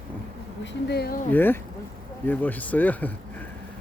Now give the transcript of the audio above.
멋인데요. 예? 예, 멋있어요.